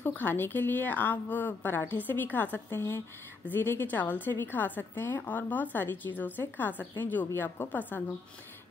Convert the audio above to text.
इसको खाने के लिए आप पराठे से भी खा सकते हैं, ज़ीरे के चावल से भी खा सकते हैं और बहुत सारी चीज़ों से खा सकते हैं, जो भी आपको पसंद हो।